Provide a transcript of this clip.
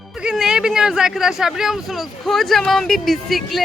Bugün neye biniyoruz arkadaşlar biliyor musunuz? Kocaman bir bisiklet.